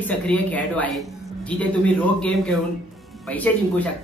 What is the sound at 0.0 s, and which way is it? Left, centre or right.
A man's voice, centre.